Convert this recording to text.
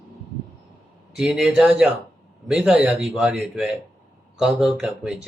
ဒီအနေထားကြောင့်မိဿရာသီဖွားတွေအတွက်ကောင်းသောကံပွင့်။